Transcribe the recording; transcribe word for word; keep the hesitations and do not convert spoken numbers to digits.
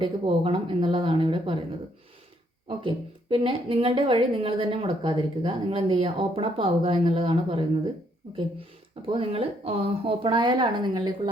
പോകണം എന്നുള്ളതാണ് ഇവിടെ പറയുന്നത്. ഓക്കെ, പിന്നെ നിങ്ങളുടെ വഴി നിങ്ങൾ തന്നെ മുടക്കാതിരിക്കുക. നിങ്ങൾ എന്ത് ചെയ്യുക? ഓപ്പൺ അപ്പ് ആവുക എന്നുള്ളതാണ് പറയുന്നത്. ഓക്കെ, അപ്പോൾ നിങ്ങൾ ഓപ്പൺ ആയാലാണ് നിങ്ങളിലേക്കുള്ള.